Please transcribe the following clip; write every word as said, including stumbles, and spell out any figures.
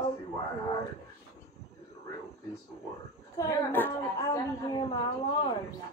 See why I hired you. He's a real piece of work. Cause I don't be hearing my alarms.